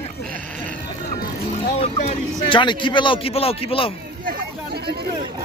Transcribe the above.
Johnny, keep it low, keep it low, keep it low.